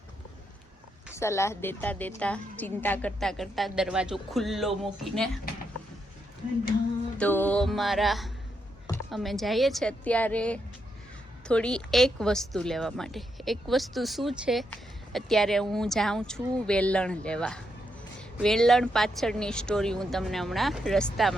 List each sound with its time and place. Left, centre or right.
1.1 s a woman's voice: centre
7.2 s a woman's voice: centre